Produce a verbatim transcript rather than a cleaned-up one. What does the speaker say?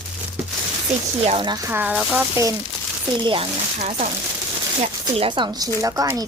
สีเขียวนะคะ แล้วก็เป็นสีเหลืองนะคะสอง สีละสองชิ้นแล้วก็อันนี้